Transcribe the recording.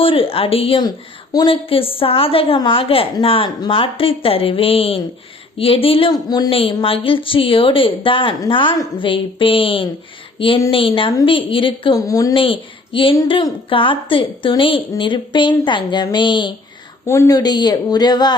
ஒவ்வொரு அடியும் உனக்கு சாதகமாக நான் மாற்றித் தருவேன். எதிலும் உன்னை மகிழ்ச்சியோடு தான் நான் வைப்பேன். என்னை நம்பி இருக்கும் உன்னை என்றும் காத்து துணை நிற்பேன் தங்கமே. உன்னுடைய உறவா.